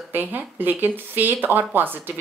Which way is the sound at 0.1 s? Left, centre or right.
Right.